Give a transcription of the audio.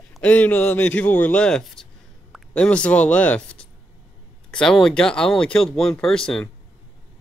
I didn't even know that many people were left. They must have all left. Cause I only killed one person.